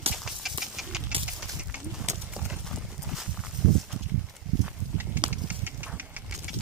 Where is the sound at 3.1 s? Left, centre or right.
Centre.